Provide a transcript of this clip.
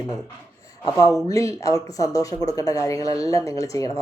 അപ്പോൾ ആ ഉള്ളിൽ അവർക്ക് സന്തോഷം കൊടുക്കേണ്ട കാര്യങ്ങളെല്ലാം നിങ്ങൾ ചെയ്യണം.